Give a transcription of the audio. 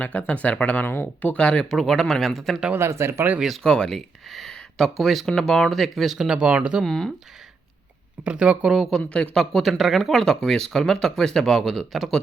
దానికి సరిపడా మనం ఉప్పు కారం ఎప్పుడు కూడా మనం ఎంత తింటామో దానికి సరిపడా వేసుకోవాలి. తక్కువ వేసుకున్న బాగుండదు, ఎక్కువ వేసుకున్న బాగుండదు. ప్రతి ఒక్కరు కొంత తక్కువ తింటారు కనుక వాళ్ళు తక్కువ వేసుకోవాలి. మరి తక్కువ వేస్తే బాగోదు. తర్వాత.